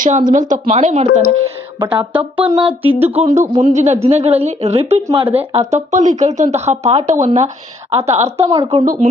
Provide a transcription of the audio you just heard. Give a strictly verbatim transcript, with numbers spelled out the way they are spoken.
ಅಂದಮೇಲೆ ತಪ್ಪು ಮಾಡೇ ಮಾಡ್ತಾನೆ. ಬಟ್ ಆ ತಪ್ಪನ್ನು ತಿದ್ದುಕೊಂಡು ಮುಂದಿನ ದಿನಗಳಲ್ಲಿ ರಿಪೀಟ್ ಮಾಡದೆ ಆ ತಪ್ಪಲ್ಲಿ ಕಲಿತಂತಹ ಪಾಠವನ್ನು ಆತ ಅರ್ಥ ಮಾಡಿಕೊಂಡು.